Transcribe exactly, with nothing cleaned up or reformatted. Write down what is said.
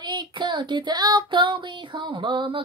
いかけてあたりほら。